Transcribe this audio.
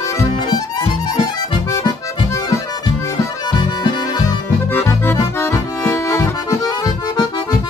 (no speech)